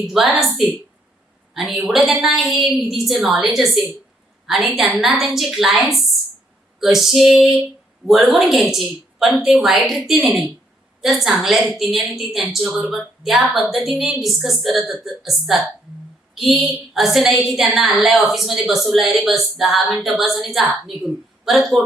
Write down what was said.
विद्वान असतील आणि एवढं त्यांना हे विधीचं नॉलेज असेल आणि त्यांना त्यांचे क्लायंट्स कसे वळवून घ्यायचे, पण ते वाईट रीतीने नाही तर चांगल्या रीतीने, आणि ते त्यांच्याबरोबर त्या पद्धतीने डिस्कस करत असतात की असं नाही की त्यांना आणलाय, ऑफिसमध्ये बसवलाय, अरे बस 10 मिनटं बस आणि जा निघून परत.